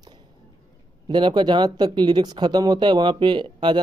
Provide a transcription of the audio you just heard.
Then आपका जहाँ तक लिरिक्स ख़त्म होता है वहाँ पे आ जाना।